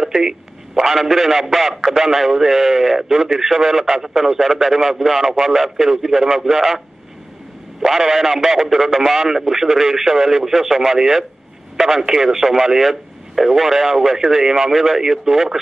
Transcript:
Gaartay. Waxaana diraynaa baaq haddaan nahay dowladda Hirshabelle, khaasatan wasaaradda arrimaha gudaha, anoo ku hadlay afkeeda wasiirka arrimaha gudaha ah. Waxaan rabaa inaan baaq u diro dhammaan bulshada reer Hirshabelle iyo bulshada Soomaaliyeed, dhaqankeeda Soomaaliyeed ay ugu horeeyaan ogaasyada, imaamyada iyo duubabka.